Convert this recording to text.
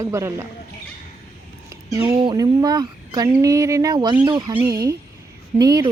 ಬರಲ್ಲ. ನೀವು ನಿಮ್ಮ ಕಣ್ಣೀರಿನ ಒಂದು ಹನಿ ನೀರು.